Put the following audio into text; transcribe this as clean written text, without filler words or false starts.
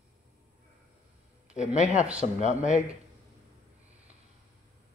It may have some nutmeg.